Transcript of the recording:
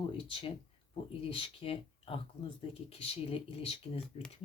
için bu ilişki, aklınızdaki kişiyle ilişkiniz bitmiş.